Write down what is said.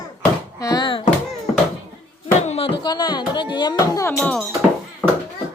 Meej mos tus ko na, tus no ces yog Meej ntag mos.